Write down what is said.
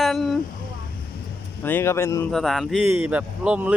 น อันนี้ก็เป็นสถานที่แบบร่มรื่น